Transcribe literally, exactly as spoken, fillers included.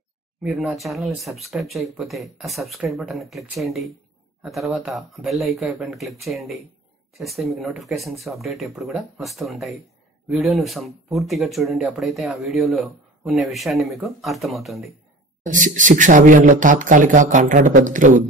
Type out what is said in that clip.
మీరు నా ఛానల్ని సబ్స్క్రైబ్ చేయకపోతే ఆ subscribe button click చేయండి. ఆ తర్వాత బెల్ ఐకాన్ పైన క్లిక్ చేయండి. చేస్తే మీకు నోటిఫికేషన్స్ అప్డేట్ ఎప్పుడు కూడా వస్తూ ఉంటాయి. వీడియోను పూర్తిగా చూడండి, అప్పుడైతే ఆ వీడియోలో ఉన్న విషయాన్ని మీకు అర్థమవుతుంది. శిక్షా అభియాన్లో తాత్కాలిక కాంట్రాక్ట్ పద్ధతిలో.